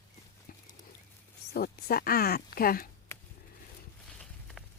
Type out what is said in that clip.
สดสะอาดค่ะ